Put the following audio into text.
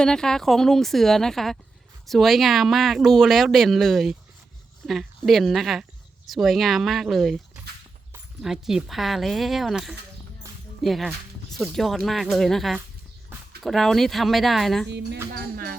นะคะของลุงเสือนะคะ สวยงามมากดูแล้วเด่นเลย นะเด่นนะคะ สวยงามมากเลย มาจีบผ้าแล้วนะคะ เนี่ยค่ะ สุดยอดมากเลยนะคะ เรานี่ทำไม่ได้นะ ทีมแม่บ้านมา